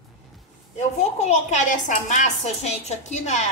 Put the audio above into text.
Eu vou colocar essa massa, gente, aqui na